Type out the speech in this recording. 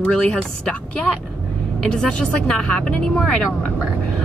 Really has stuck yet. And does that just like not happen anymore? I don't remember.